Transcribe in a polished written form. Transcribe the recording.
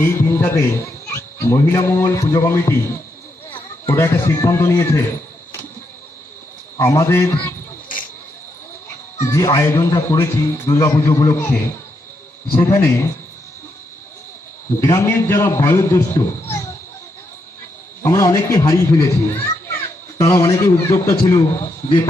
এই দিনটাতে মহিলা মঙ্গল পুজো কমিটি ওটা একটা সিদ্ধান্ত নিয়েছে, আমাদের যে আয়োজনটা করেছি দুর্গাপুজো উপলক্ষে, সেখানে গ্রামের যারা বয়োজ্যেষ্ঠ আমরা অনেককে হারিয়ে ফেলেছি, তারা অনেকে উদ্যোক্তা ছিল যে।